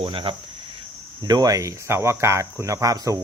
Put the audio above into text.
นะครับ ด้วยเสาอากาศคุณภาพสูง